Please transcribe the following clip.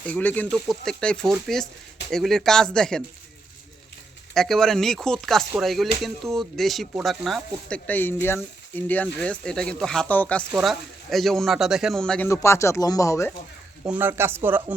এগুলি কিন্তু প্রত্যেকটাই 4 পিস। এগুলির কাজ দেখেন, একেবারে নিখুঁত কাজ করা। এগুলি কিন্তু দেশি প্রোডাক্ট না, প্রত্যেকটাই ইন্ডিয়ান ড্রেস। এটা কিন্তু হাতাও কাজ করা। এই যে ওড়নাটা দেখেন, ওড়না কিন্তু 5 হাত লম্বা হবে, ওড়নার কাজ করা।